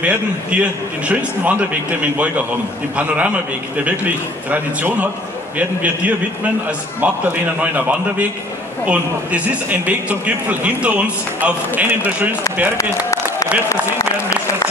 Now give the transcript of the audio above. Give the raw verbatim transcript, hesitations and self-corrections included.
Werden dir den schönsten Wanderweg, den wir in Wolgau haben, den Panoramaweg, der wirklich Tradition hat, werden wir dir widmen als Magdalena Neuner Wanderweg. Und das ist ein Weg zum Gipfel hinter uns auf einem der schönsten Berge. Er wird versehen werden mit Station.